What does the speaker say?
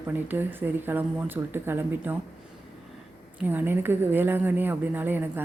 பண்ணிவிட்டு சரி கிளம்புவோன்னு சொல்லிட்டு கிளம்பிட்டோம். எங்கள் அண்ணனுக்கு வேளாங்கண்ணி அப்படின்னாலே எனக்கு.